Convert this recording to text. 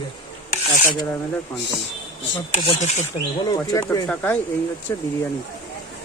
1000 ml এর container. মাত্র 75 টাকা। বলো কি লাগবে? 75 টাকায় এই হচ্ছে বিরিয়ানি।